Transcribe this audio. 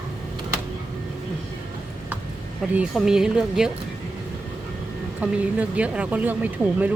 พอดีเขามีให้เลือกเยอะ เขามีให้เลือกเยอะเราก็เลือกไม่ถูกไม่รู้